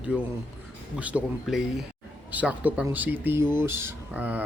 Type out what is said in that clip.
Yung gusto kong play. Sakto pang city use.